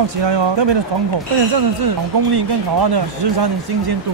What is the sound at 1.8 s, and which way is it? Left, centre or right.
Speech, right.